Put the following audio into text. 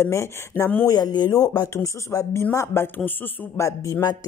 Mais na moi ya lelo, bato mosusu babima, bato mosusu babima te.